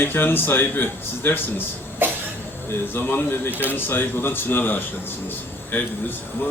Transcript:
Mekanın sahibi sizlersiniz. Zamanın ve mekanın sahibi olan çınar ağaçlarısınız. Her biriniz ama.